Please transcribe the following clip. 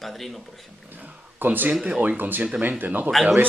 Padrino, por ejemplo, ¿no? Consciente o inconscientemente, ¿no? Porque a veces.